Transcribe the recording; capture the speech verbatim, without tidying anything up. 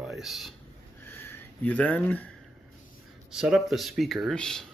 Device. You then set up the speakers.